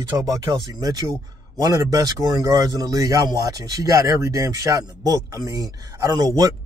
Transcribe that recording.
You talk about Kelsey Mitchell, one of the best scoring guards in the league I'm watching. She got every damn shot in the book. I mean, I don't know what